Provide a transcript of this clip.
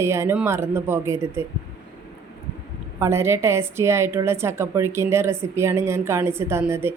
ചെയ്യാനും മറന്നു പോകരുത്. വളരെ ടേസ്റ്റി ആയിട്ടുള്ള ചക്കപ്പുഴുക്കിന്റെ റെസിപ്പിയാണ് ഞാൻ കാണിച്ചു തന്നത്.